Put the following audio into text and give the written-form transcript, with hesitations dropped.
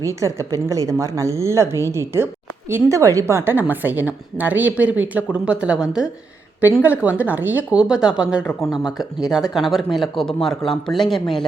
வீட்டில் இருக்க பெண்களை இது மாதிரி நல்லா வேண்டிட்டு இந்த வழிபாட்டை நம்ம செய்யணும். நிறைய பேர் வீட்டில் குடும்பத்தில் வந்து பெண்களுக்கு வந்து நிறைய கோபதாபங்கள் இருக்கும். நமக்கு ஏதாவது கணவர் மேலே கோபமாக இருக்கலாம், பிள்ளைங்க மேலே.